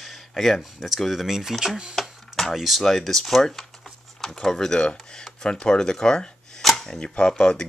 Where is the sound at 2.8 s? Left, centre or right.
Centre.